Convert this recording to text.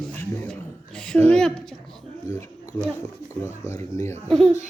Şunu yapacaksın. Dur kulaklarını yapacağız.